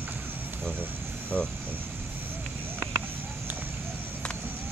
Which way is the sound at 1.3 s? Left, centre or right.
Right.